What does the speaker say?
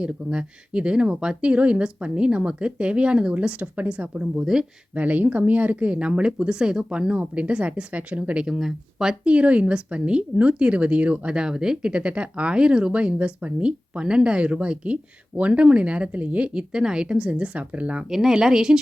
இருக்குங்க. இது நம்ம 10 யூரோ இன்வெஸ்ட் பண்ணி நமக்கு தேவையானது உள்ள ஸ்டஃப் பண்ணி சாப்பிடும்போது விலையும் கம்மியாக இருக்குது. நம்மளே புதுசாக ஏதோ பண்ணோம் அப்படின்ற சாட்டிஸ்ஃபேக்ஷனும் கிடைக்குங்க. 10 யூரோ இன்வெஸ்ட் பண்ணி 120 யூரோ, அதாவது கிட்டத்தட்ட 1000 ரூபாய் இன்வெஸ்ட் பண்ணி 12,000 ரூபாய்க்கு 1.5 மணி நேரத்திலேயே இத்தனை ஐட்டம் செஞ்சு சாப்பிட்றலாம். என்ன எல்லாரும் ஏஷியன்.